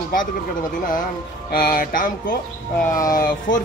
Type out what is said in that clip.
பார்த்துக்கிறது பார்த்தீங்கன்னா டாம்கோ 4.